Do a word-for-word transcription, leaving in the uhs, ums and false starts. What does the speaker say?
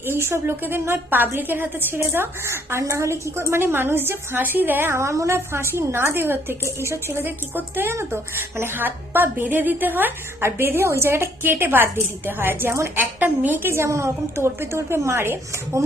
এইসব লোকেদের নয় পাবলিকের হাতে ছেড়ে দাও, আর না হলে কি করে, মানে মানুষ যে ফাঁসি দেয়, আমার মনে হয় ফাঁসি না দেওয়ার থেকে এইসব ছেলেদের কি করতে হয় জানো তো, মানে হাত পা বেঁধে দিতে হয়, আর বেঁধে ওই জায়গাটা কেটে বাদ দিয়ে দিতে হয়। যেমন একটা মেয়েকে যেমন ওরকম তড়পে তড়পে মারে।